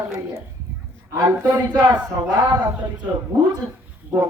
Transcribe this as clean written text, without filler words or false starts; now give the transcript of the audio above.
नाही आहे. अंतरीचा संवाद, अंतरीचं बूज.